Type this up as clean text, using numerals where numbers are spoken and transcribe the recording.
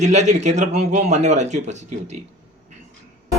जिल्ह्यातील केंद्रप्रमुख व मान्यवरांची उपस्थिती होती.